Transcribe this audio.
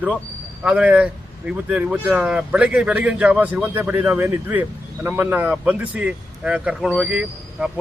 ಆದರೆ ಇವತ್ತಿನ ಬೆಳಗಿನ ಜಾವ ಸಿರುವಂತೆ ಬಳಿ ನಾವೇನಿದ್ವಿ, ನಮ್ಮನ್ನು ಬಂಧಿಸಿ ಕರ್ಕೊಂಡು ಹೋಗಿ.